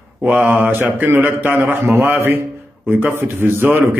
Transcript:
وشابكينه لك تاني رحمه ما في، ويكفتوا في الزول.